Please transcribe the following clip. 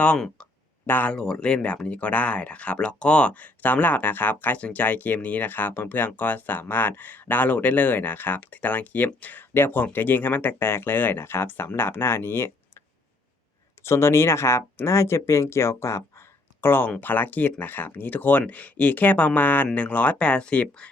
ต้อง ดาวน์โหลดเล่นแบบนี้ก็ได้นะครับ แล้วก็สำหรับนะครับใครสนใจเกมนี้นะครับเพื่อนๆก็สามารถดาวน์โหลดได้เลยนะครับที่ตารางคลิป เดี๋ยวผมจะยิงให้มันแตกๆเลยนะครับสำหรับหน้านี้ ส่วนตัวนี้นะครับน่าจะเป็นเกี่ยวกับ กล่องภารกิจนะครับ นี่ทุกคนอีกแค่ประมาณ 180